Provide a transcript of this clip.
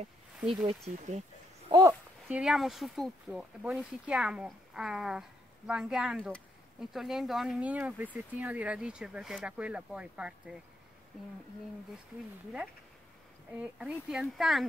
Di due tipi. O tiriamo su tutto e bonifichiamo vangando e togliendo ogni minimo pezzettino di radice, perché da quella poi parte l'indescrivibile, e ripiantando.